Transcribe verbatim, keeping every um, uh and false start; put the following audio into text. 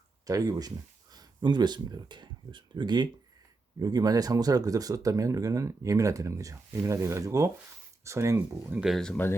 자, 여기 보시면 용접했습니다. 이렇게 여기 여기 만약에 상고사를 그대로 썼다면 여기는 예민화 되는 거죠. 예민화 돼가지고 선행부, 그러니까 그래서 만약에.